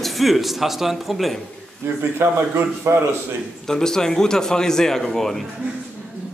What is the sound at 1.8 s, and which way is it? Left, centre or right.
A man's voice, right.